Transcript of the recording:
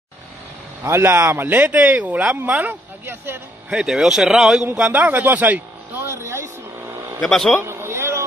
A la malete, golán, mano. Aquí hacer. Hey, te veo cerrado ahí como un candado. ¿Qué tú haces ahí? Todo derriadísimo. ¿Qué pasó? Me cogieron.